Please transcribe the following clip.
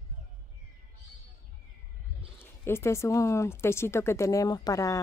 Este es un techito que tenemos para